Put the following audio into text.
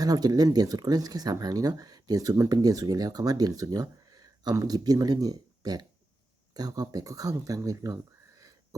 ถ้าเราจะเล่นเด่นสุดก็เล่นแค่3หางนี้เนาะเด่นสุดมันเป็นเด่นสุดอยู่แล้วคำว่าเด่นสุดเนาะเอาหยิบยื่นมาเล่นเนี่ย8998ก็เข้าตรงกลางเลยพี่น้อง